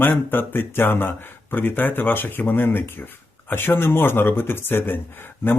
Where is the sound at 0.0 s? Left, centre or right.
Left.